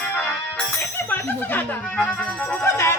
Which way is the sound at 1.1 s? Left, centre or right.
Left.